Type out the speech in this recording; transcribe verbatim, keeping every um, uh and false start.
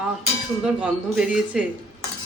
খুব সুন্দর গন্ধ বেরিয়েছে।